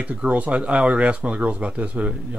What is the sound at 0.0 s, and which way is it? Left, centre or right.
Speech, right.